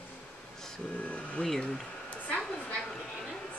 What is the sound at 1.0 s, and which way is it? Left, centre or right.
Speech, left.